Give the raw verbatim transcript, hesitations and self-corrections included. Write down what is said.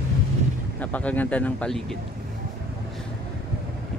Napakaganda ng paligid.